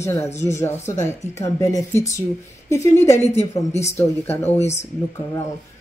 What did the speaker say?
As usual, so that it can benefit you. If you need anything from this store, you can always look around.